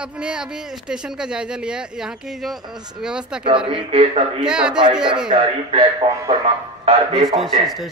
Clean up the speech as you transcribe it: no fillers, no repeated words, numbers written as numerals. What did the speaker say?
आपने अभी स्टेशन का जायजा लिया, यहाँ की जो व्यवस्था के बारे में क्या आदेश दिया गया है? प्लेटफॉर्म क्रमांक 4 पे पहुंचे।